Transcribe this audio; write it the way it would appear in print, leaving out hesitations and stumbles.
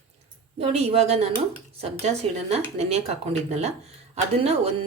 ನೋಡಿ, ಇವಾಗ ನಾನು ಸಬ್ಜಾ ಸೀಡನ್ನು ನೆನೆಯಕ್ಕೆ ಹಾಕ್ಕೊಂಡಿದ್ನಲ್ಲ, ಅದನ್ನು ಒಂದು.